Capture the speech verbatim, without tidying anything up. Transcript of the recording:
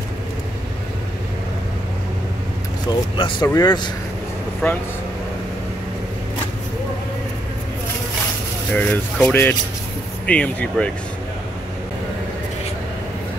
So that's the rears, this is the fronts. There it is, coated A M G brakes.